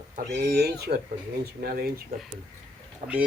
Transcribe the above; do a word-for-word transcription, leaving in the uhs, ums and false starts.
அப்படியே ஏஞ்சி கட் பண்ணு, ஏஞ்சி மேலே ஏஞ்சி கட் பண்ணு, அப்படியே.